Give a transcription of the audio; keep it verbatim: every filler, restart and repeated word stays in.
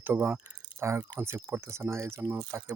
বা তার কনসেপ্ট করতেছে না, এই জন্য তাকে।